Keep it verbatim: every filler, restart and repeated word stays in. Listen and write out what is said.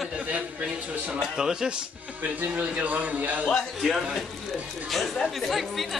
That they had to bring it to some island. Delicious? But it didn't really get along in the island. What? Do you have, what is that? It's like peanut.